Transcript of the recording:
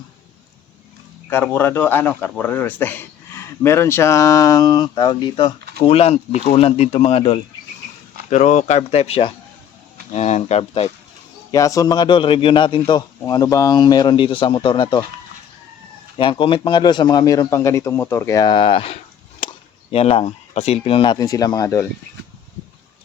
Karburador, ano, karburador, este. Meron siyang tawag dito, coolant, di coolant dito mga dol. Pero carb type siya. Yan, carb type. Kaya soon mga dol, review natin to kung ano bang meron dito sa motor na to. Yan, comment mga dol sa mga meron pang ganitong motor. Kaya yan lang, pasilipin lang natin sila mga dol.